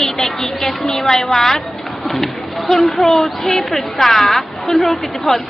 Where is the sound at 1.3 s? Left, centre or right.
Centre.